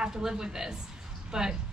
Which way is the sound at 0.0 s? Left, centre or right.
Centre.